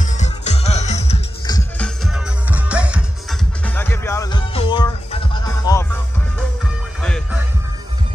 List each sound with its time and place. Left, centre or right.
0.0 s music: left
1.8 s music: centre
7.0 s music: centre